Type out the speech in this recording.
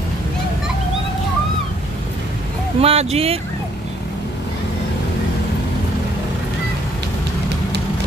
Magic.